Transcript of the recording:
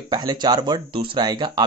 पहले चार वर्ड, दूसरा आएगा।